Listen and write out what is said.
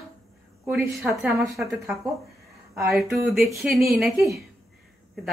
করি, সাথে আমার সাথে থাকো, আর একটু দেখিয়ে নিই নাকি।